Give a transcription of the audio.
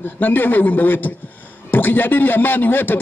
Na ndio uwe wimbo wetu. Tukijadili amani wote.